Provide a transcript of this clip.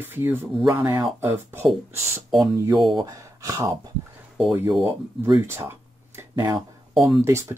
If you've run out of ports on your hub or your router. Now, on this